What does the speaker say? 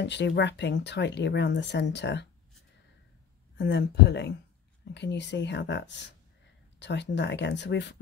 Essentially wrapping tightly around the centre and then pulling. And can you see how that's tightened that again? So we've